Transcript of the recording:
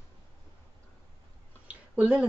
Well, Lilith